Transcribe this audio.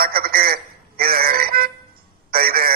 நடக்கிறதுக்கு இது.